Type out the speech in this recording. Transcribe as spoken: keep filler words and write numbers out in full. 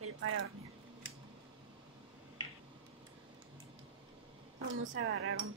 Para hornear. Vamos a agarrar un